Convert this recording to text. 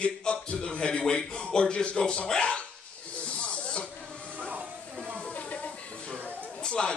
Get up to the heavyweight or just go somewhere else. Fly.